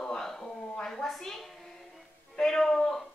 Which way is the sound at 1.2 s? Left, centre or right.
Centre.